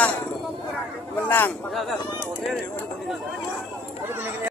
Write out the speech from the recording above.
Menang.